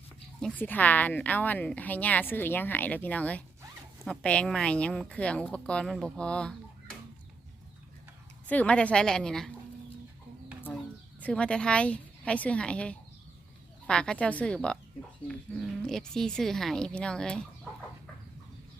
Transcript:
ยังสิทานเอาอันให้ย่าซื้อยังหายเลยพี่น้องเอ้ย มาแปลงใหม่ยังเครื่องอุปกรณ์มันบ่พอ ซื้อมาแต่ไซแหละอันนี้นะ ซื้อมาแต่ไทยไทยซื้อใหายเฮ้ย ฝากข้าเจ้าซื้อบ่ FC ซื้อใหายพี่น้องเอ้ย